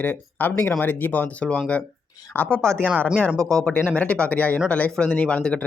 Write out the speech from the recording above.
அப்படிங்கிற மாதிரி தீபா வந்து சொல்லுவாங்க. அப்போ பார்த்தீங்கன்னா ரம்யா ரொம்ப கோவப்பட்டு, என்ன மிரட்டி பார்க்குறியா, என்னோட லைஃப்ல வந்து நீ வாழ்ந்துக்கிட்டு.